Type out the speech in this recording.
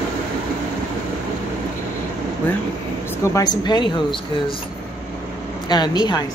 Well, let's go buy some pantyhose, because knee highs.